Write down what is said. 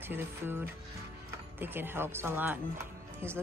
To the food. I think it helps a lot, and he's